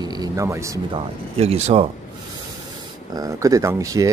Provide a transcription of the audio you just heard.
남아 있습니다. 여기서 그때 당시에.